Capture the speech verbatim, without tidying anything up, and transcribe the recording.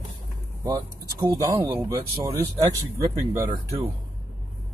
But it's cooled down a little bit, so it is actually gripping better too.